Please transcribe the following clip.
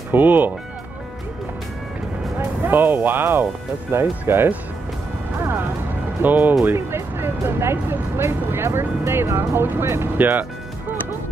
Pool. Oh wow, that's nice, guys. Holy. This is the nicest place we ever stayed our whole trip. Yeah.